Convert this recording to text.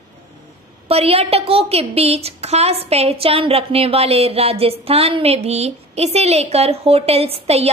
पर्यटकों के बीच खास पहचान रखने वाले राजस्थान में भी इसे लेकर होटल्स तैयार।